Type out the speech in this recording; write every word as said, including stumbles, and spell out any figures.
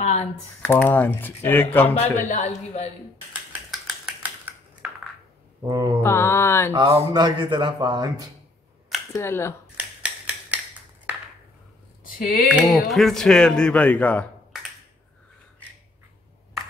पाँच। पाँच, एक कम छः। बिलाल की बारी। पाँच। आमना की तरह पाँच। चलो छः। फिर छः अली भाई का।